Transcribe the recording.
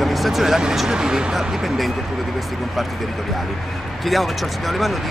Amministrazione, ai danni dei cittadini, da dipendenti appunto di questi comparti territoriali. Chiediamo perciò al sindaco Alemanno di